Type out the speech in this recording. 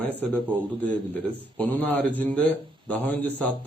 Sebep oldu diyebiliriz. Onun haricinde daha önce sattığım